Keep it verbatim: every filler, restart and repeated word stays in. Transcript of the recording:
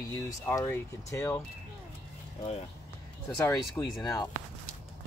Used already can tell. Oh yeah. So it's already squeezing out.